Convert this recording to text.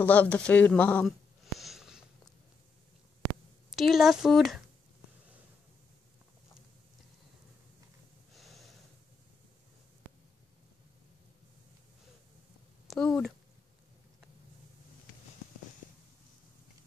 Love the food, Mom. Do you love food? Food.